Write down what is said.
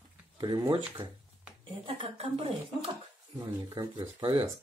Примочка. Это как компресс. Ну как? Ну, не компресс, повязка.